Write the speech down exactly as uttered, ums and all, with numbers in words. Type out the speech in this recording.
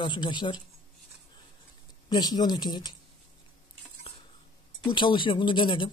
Arkadaşlar. beş yüz on ikilik. Bu çalışıyor. Bunu denedim.